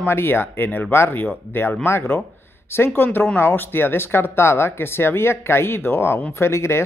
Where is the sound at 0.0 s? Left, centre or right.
Left.